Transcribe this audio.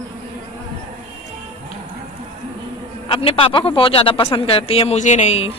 अपने पापा को बहुत ज़्यादा पसंद करती है, मुझे नहीं।